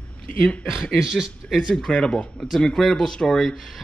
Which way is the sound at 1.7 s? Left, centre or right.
Centre.